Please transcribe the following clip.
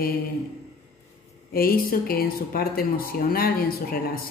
E hizo que en su parte emocional y en su relación.